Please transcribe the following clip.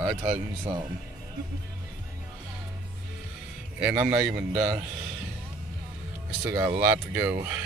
I tell you something. And I'm not even done. I still got a lot to go.